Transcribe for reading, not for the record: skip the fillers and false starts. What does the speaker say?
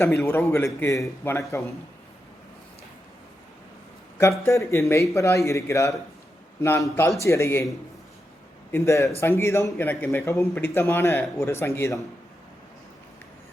தமிழ் உறவுகளுக்கு வணக்கம். கர்த்தர் என் மேய்ப்பராய் இருக்கிறார், நான் தாழ்ச்சி அடையேன். இந்த சங்கீதம் எனக்கு மிகவும் பிடித்தமான ஒரு சங்கீதம்.